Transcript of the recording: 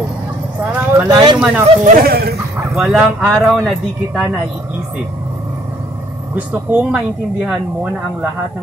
Malayo man ako, walang araw na di kita naiisip. Gusto kong maintindihan mo na ang lahat ng